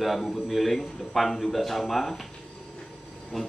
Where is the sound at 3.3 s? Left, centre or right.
Centre.